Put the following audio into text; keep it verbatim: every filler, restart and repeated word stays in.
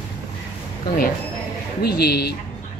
Có nghĩa quý vị.